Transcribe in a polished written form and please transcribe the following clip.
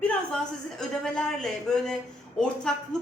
Biraz daha sizin ödemelerle böyle ortaklık.